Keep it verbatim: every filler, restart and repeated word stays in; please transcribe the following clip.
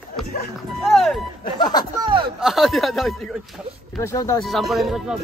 Hey! Ah, siya daw si Coach. Si Coach Love daw, sasampalin ni Coach Love.